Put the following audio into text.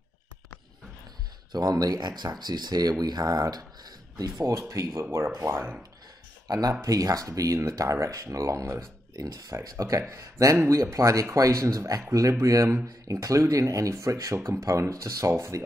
So on the x-axis here we had the force P that we're applying, and that P has to be in the direction along the interface. Okay, then we apply the equations of equilibrium, including any frictional components, to solve for the